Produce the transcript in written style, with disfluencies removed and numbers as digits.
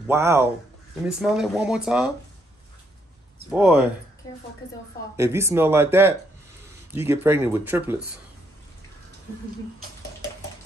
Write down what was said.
Wow. Let me smell it one more time. Boy. Careful, because it'll fall. If you smell like that, you get pregnant with triplets.